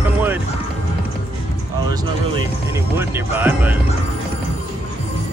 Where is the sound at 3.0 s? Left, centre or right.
Centre.